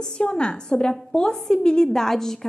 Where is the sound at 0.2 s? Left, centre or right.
Left.